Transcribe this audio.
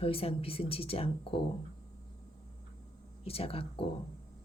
더 이상 빚은 지지 않고 이자 갚고.